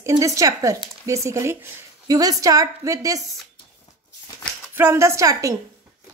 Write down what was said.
In this chapter, basically, you will start with this from the starting.